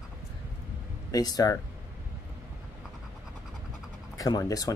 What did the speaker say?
They start. Come on, this one.